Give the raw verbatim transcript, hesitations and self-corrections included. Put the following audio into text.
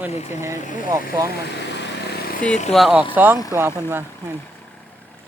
วันนี้สิให้มันออกสองมา สี่ตัวออกสองตัวเพิ่นว่านั่น